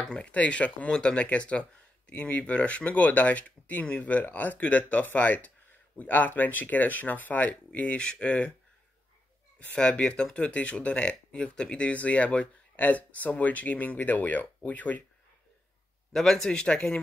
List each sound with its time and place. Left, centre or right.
0.0 s speech: left
9.6 s speech: left
16.1 s speech: centre